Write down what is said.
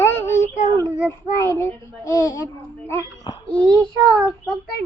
ഈ computer file ഈ ഷോപ്പൊക്കെ.